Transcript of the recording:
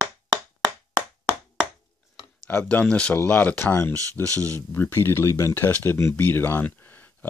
I've done this a lot of times. This has repeatedly been tested and beat it on.